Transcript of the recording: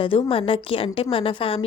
మనకి అంటే మన ఫ్యామిలీ.